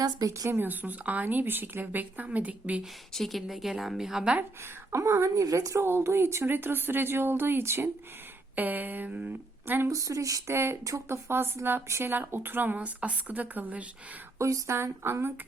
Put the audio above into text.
Biraz beklemiyorsunuz. Ani bir şekilde, beklenmedik bir şekilde gelen bir haber. Ama hani retro olduğu için, retro süreci olduğu için hani bu süreçte çok da fazla bir şeyler oturamaz, askıda kalır. O yüzden anlık.